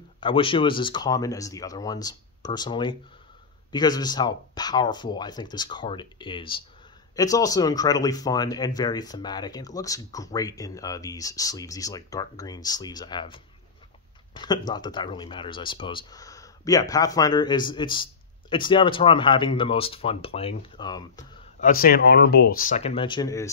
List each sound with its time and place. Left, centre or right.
0.2 s speech: centre
21.5 s speech: left; by 23.5 s centre